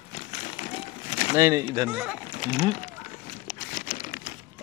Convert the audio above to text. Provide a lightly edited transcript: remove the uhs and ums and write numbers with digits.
नहीं नहीं, इधर नहीं।